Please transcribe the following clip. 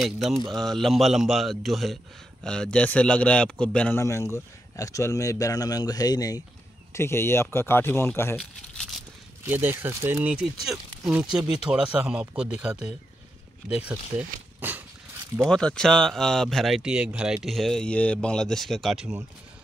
एकदम लंबा लंबा जो है, जैसे लग रहा है आपको banana mango, actual में बनाना मैंगो है ही नहीं, ठीक है। ये आपका काटीमोन का है, ये देख सकते हैं। नीचे नीचे भी थोड़ा सा हम आपको दिखाते हैं, देख सकते हैं। बहुत अच्छा वैरायटी, एक वैरायटी है ये बांग्लादेश का काटीमोन।